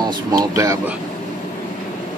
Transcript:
Small dab of